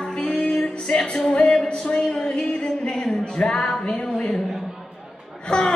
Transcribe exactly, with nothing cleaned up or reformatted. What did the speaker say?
Feel except somewhere between a heathen and a driving wheel.